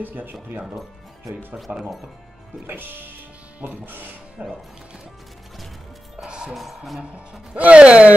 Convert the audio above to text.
Schiaccio triangolo, cioè X per sparare morto. Moltissimo. Sì, la mia freccia.